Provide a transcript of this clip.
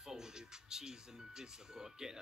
Folded, cheese and the Rizza, gotta get that.